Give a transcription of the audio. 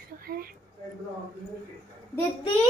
दीदी।